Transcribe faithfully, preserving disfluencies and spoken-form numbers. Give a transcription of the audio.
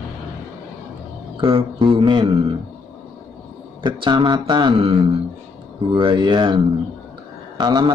Kebumen, Kecamatan Buayan. Alamat.